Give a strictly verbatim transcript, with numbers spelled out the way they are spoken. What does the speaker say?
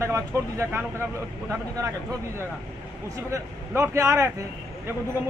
के बाद छोड़ दीजिएगा, कान उठा उठा पटी करा के छोड़ दीजिएगा। उसी पर लौट के आ रहे थे, एगो दूगो।